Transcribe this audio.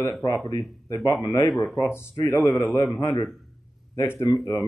That property. They bought my neighbor across the street. I live at 1100 next to